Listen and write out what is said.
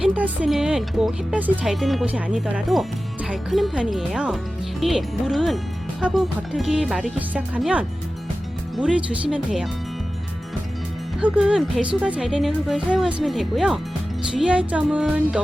펜타스는 꼭 햇볕이 잘 드는 곳이 아니더라도 잘 크는 편이에요. 이 물은 화분 겉흙이 마르기 시작하면 물을 주시면 돼요. 흙은 배수가 잘 되는 흙을 사용하시면 되고요. 주의할 점은